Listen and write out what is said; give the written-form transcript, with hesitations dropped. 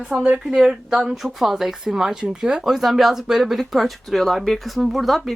Cassandra Clare'dan çok fazla eksiğim var çünkü. O yüzden birazcık böyle bölük pörçük duruyorlar. Bir kısmı burada, bir